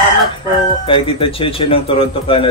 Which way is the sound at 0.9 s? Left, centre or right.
Centre.